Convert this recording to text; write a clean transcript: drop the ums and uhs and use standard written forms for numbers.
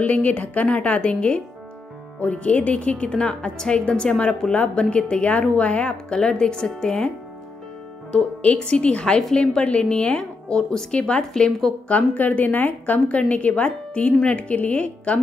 लेंगे, ढक्कन हटा देंगे। और ये देखिए कितना अच्छा एकदम से हमारा पुलाव बनके तैयार हुआ है। आप कलर देख सकते हैं। तो एक सीटी हाई फ्लेम पर लेनी है और उसके बाद फ्लेम को कम कर देना है। कम करने के बाद 3 मिनट के लिए कम।